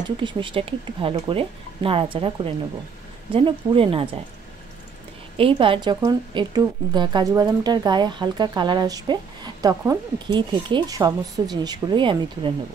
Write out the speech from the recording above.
কাজু কিশমিশটাকে একটু ভালো করে নাড়াচাড়া করে নেব যেন পুড়ে না যায়। এইবার যখন একটু কাজু বাদামটার গায়ে হালকা কালার আসবে তখন ঘি থেকে সমস্ত জিনিসগুলোই আমি তুলে নেব।